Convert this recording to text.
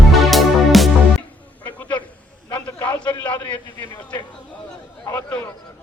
ಕೂತ್ಕೊಳ್ಳಿ. ನಂದು ಕಾಲ್ ಸರಿ ಇಲ್ಲ ಆದ್ರೆ ಎದ್ದಿದ್ದೀನಿ ಅಷ್ಟೇ ಅವತ್ತು.